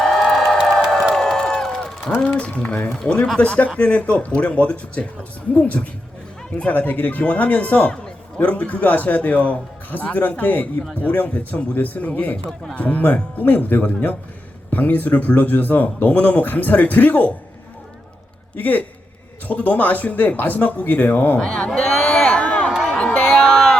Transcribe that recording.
아, 정말 오늘부터 시작되는 또 보령 머드축제 아주 성공적인 행사가 되기를 기원하면서 여러분들 그거 아셔야 돼요. 가수들한테 이 보령 대천 무대 쓰는 게 정말 꿈의 무대거든요. 박민수를 불러주셔서 너무너무 감사를 드리고, 이게 저도 너무 아쉬운데 마지막 곡이래요. 아니, 안 돼. 안 돼요.